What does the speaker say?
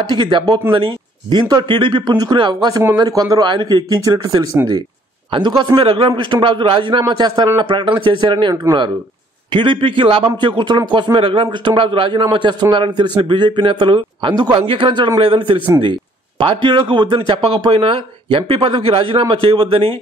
పార్టీకి దెబ్బవుతుందని, దీంతో టీడీపీ పుంజుకునే అవకాశం ఉందని కొందరు ఆయనకు ఎక్కించినట్లు తెలిసింది. అందుకోసమే రఘురామకృష్ణంరాజు రాజీనామా చేస్తారన్న ప్రకటన చేశారని అంటున్నారు. టీడీపీకి లాభం చేకూర్చడం కోసమే రఘురామకృష్ణంరాజు రాజీనామా చేస్తున్నారని తెలిసిన బీజేపీ నేతలు అందుకు అంగీకరించడం లేదని తెలిసింది. పార్టీలోకి వద్దని చెప్పకపోయినా ఎంపీ పదవికి రాజీనామా చేయవద్దని,